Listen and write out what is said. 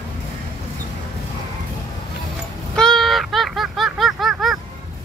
(no speech)